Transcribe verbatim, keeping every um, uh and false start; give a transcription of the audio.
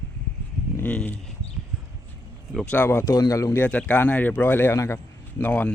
นี่ ลูกสาวบ่าวตูนกับลุงเดียจัดการให้เรียบร้อยแล้วนะครับ นอน